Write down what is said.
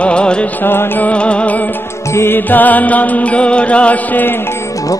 দর্শন চিদানন্দ রসে।